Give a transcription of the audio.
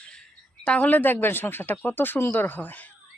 তাহলে দেখবেন সংসারটা কত সুন্দর হয়।